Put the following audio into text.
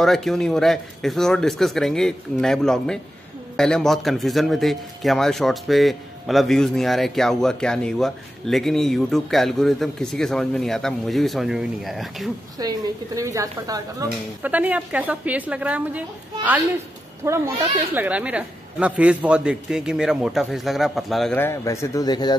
हो रहा है, क्यों नहीं हो रहा है, इस पर थोड़ा डिस्कस करेंगे एक नए ब्लॉग में। पहले हम बहुत कन्फ्यूजन में थे कि हमारे शॉर्ट्स पे मतलब व्यूज़ नहीं आ रहे, क्या हुआ क्या नहीं हुआ, लेकिन ये यूट्यूब का एल्गोरिथम किसी के समझ में नहीं आता, मुझे भी समझ में भी नहीं आया क्यों। सही में कितने भी जांच पड़ताल कर लो, पता नहीं आप कैसा फेस लग रहा है मुझे। आज मैं थोड़ा मोटा फेस लग रहा है मेरा। अपना फेस बहुत देखते हैं कि मेरा मोटा फेस लग रहा है, पतला लग रहा है। वैसे तो देखा जाए।